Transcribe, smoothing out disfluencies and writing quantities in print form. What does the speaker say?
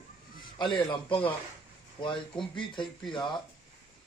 A lehlam pang a, huai kumpi theihpih a,